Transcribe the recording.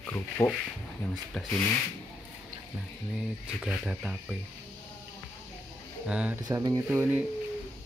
Kerupuk yang sebelah sini. Nah, ini juga ada tape. Nah, di samping itu ini.